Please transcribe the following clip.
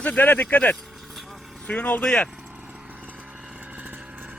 Dere, dikkat et. Suyun olduğu yer.